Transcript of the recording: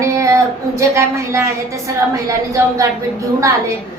आणि जे काय महिला आहेत ते सगळ्या महिलांनी जाऊन गाठभेट घेऊन आले.